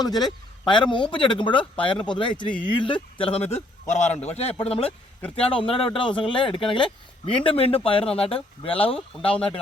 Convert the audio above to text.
എന്ന് വെച്ചാൽ പയർ മൂപ്പിച്ചെടുക്കുമ്പോൾ പയറിന് പൊതുവേ ഇച്ചിരി ഈൽഡ് ചില സമയത്ത് കുറവാറുണ്ട്. പക്ഷേ എപ്പോഴും നമ്മൾ കൃത്യമായിട്ട് ഒന്നര വിട്ട ദിവസങ്ങളിൽ എടുക്കണമെങ്കിൽ വീണ്ടും വീണ്ടും പയർ നന്നായിട്ട് വിളവ് ഉണ്ടാവുന്നതായിട്ട്.